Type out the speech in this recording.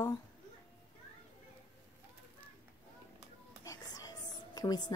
Can we